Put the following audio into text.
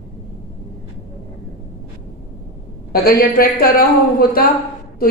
अगर ये अट्रैक्ट कर रहा होता तो।